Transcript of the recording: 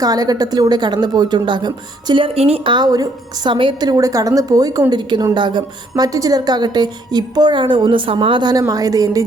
കാലഘട്ടത്തിലൂടെ കടന്നു പോയിട്ടുണ്ടാകും. ചിലർ ഇനി ആ ഒരു സമയത്തിലൂടെ കടന്നു പോയിക്കൊണ്ടിരിക്കുന്നുണ്ടാകും. മറ്റു ചിലർക്കാകട്ടെ ഇപ്പോഴാണ് ഒന്ന് സമാധാനമായത്, എന്റെ.